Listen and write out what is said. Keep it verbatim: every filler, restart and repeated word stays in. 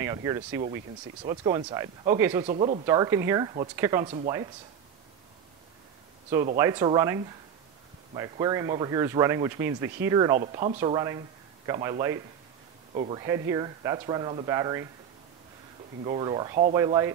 Out here to see what we can see. So let's go inside. Okay, so it's a little dark in here. Let's kick on some lights. So the lights are running. My aquarium over here is running, which means the heater and all the pumps are running. Got my light overhead here. That's running on the battery. We can go over to our hallway light.